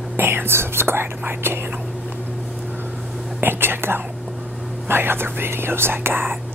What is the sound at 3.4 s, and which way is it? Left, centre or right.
Speech, right.